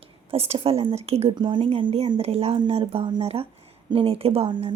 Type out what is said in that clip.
First of all అందరికీ good morning అండి. అందరు ఎలా ఉన్నారు? బాగున్నారా? నేనైతే బాగున్నాను.